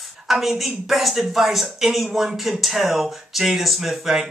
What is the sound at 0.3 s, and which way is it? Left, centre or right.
Speech, centre.